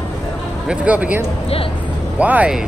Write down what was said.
We have to go up again? Yes. Why?